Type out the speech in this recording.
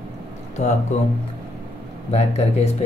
तो आपको बैक करके इस पर।